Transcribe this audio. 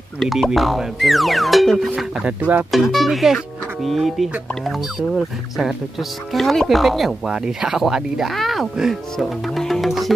Widih, widih, mantul, mantul. Ada dua biji nih guys. Widih, mantul. Sangat lucu sekali bebeknya. Wadidaw, wadidaw. So amazing.